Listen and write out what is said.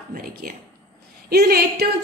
വരയ്ക്കുക. ഇതിൽ ഏറ്റവും